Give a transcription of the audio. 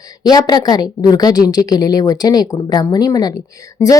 या प्रकारे दुर्गाजींचे केलेले वचन ऐकून ब्राह्मणी म्हणाली, जर